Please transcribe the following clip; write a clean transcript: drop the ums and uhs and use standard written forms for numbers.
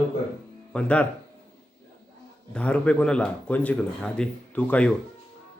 लवकर. मंदार, 10 रुपये कोणाला? कोण जिंकणार आधी, तू का यो?